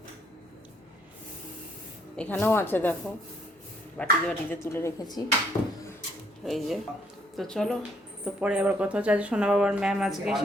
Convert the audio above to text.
এখানেও আছে দেখো, বাটিতে বাটিতে তুলে রেখেছি এই যে। তো চলো, তো পরে আবার কথা হচ্ছে। আজ সোনা বাবার ম্যাম আজকে।